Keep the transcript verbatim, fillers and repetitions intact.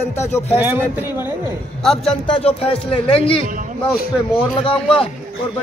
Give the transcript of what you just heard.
जनता जो फैसले बनेंगे, अब जनता जो फैसले लेंगी मैं उस पर मोहर लगाऊंगा और।